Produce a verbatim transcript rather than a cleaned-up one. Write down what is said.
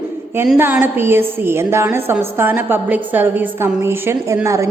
എന്താണ് P S C, എന്താണ് സംസ്ഥാന public service commission എന്നറിഞ്ഞ.